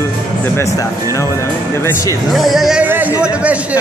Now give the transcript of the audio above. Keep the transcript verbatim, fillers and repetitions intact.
The best stuff, you know what I mean? The best shit, no? Yeah, yeah, yeah, yeah. You want the best shit.